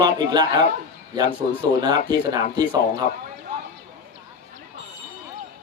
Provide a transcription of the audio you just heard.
รอบอีกแล้วครับยัง0-0นะครับที่สนามที่ 2 ครับ